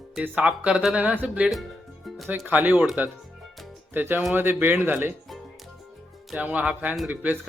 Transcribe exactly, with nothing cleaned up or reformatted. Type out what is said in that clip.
ते साफ करताना ना असे ब्लेड असे खाली ओढतात, त्याच्यामुळे ते बेंड झाले. त्यामुळे हा फॅन रिप्लेस.